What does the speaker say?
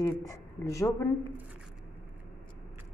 الجبن.